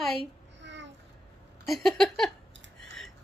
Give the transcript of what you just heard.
Hi. Hi.